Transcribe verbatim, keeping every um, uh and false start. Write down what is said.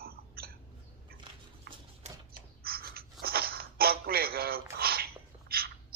มักเลขเอ่อ